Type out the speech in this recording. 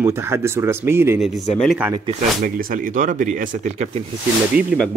المتحدث الرسمي لنادي الزمالك عن اتخاذ مجلس الإدارة برئاسة الكابتن حسين لبيب لمجموعة.